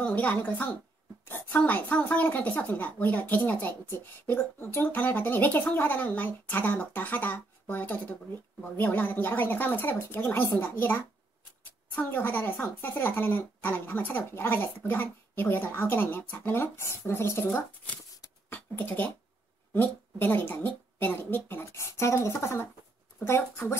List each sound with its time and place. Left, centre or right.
0.0 s speech: centre
21.6 s speech: left